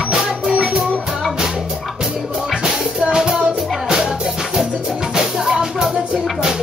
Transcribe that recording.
Fight with all our might. We will change the world together. Sister to sister and brother to brother.